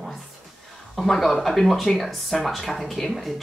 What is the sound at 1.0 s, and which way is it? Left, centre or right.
Speech, centre.